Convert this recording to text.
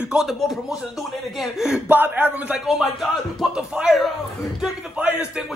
Golden Boy Promotion is doing it again. Bob Arum is like, oh my God, put the fire on. Give me the fire extinguisher.